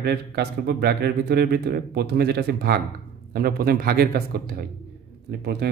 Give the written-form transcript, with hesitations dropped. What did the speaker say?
কাজ করবো ব্র্যাকেটের ভিতরে প্রথমে যেটা আছে ভাগ, আমরা প্রথমে ভাগের কাজ করতে হয়। তাহলে প্রথমে।